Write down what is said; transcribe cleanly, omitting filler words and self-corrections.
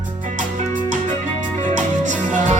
잊지 마.